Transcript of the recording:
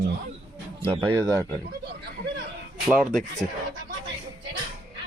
যা ভাইয়া যা করে ফ্লাওয়ার দেখছে।